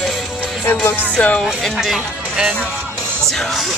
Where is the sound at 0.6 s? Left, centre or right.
Left.